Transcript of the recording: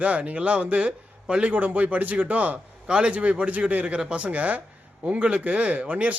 நீங்கள்லாம் வந்து பள்ளிக்கூடம் போய் படிச்சுக்கிட்டும் காலேஜ் போய் படிச்சுக்கிட்டும் இருக்கிற பசங்க, உங்களுக்கு வன்னியர்.